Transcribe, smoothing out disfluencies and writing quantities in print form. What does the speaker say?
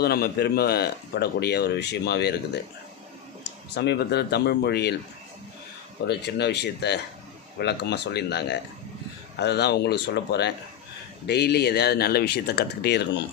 நம்ம பெருமைப்படக்கூடிய ஒரு விஷயமாகவே இருக்குது. சமீபத்தில் தமிழ் மொழியில் ஒரு சின்ன விஷயத்தை விளக்கமாக சொல்லியிருந்தாங்க. அதை தான் உங்களுக்கு சொல்ல போகிறேன். டெய்லி எதையாவது நல்ல விஷயத்தை கற்றுக்கிட்டே இருக்கணும்.